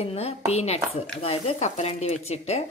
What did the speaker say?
ഇന്ന് പീനട്ട്സ്, അതായത് കപ്പലണ്ടി വെച്ചിട്ട്.